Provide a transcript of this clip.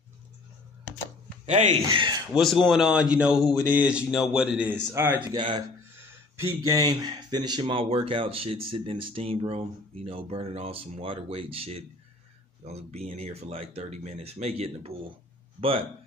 Hey, what's going on? You know who it is. You know what it is. All right, you guys. Peep game, finishing my workout shit, sitting in the steam room, you know, burning off some water weight and shit. I was being here for like 30 minutes. May get in the pool. But